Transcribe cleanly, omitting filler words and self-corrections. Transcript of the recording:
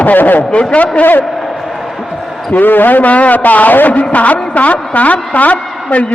ห หลุดครับคิว คิวให้มาเป๋า ยิงสามยิงสามสามสามไม่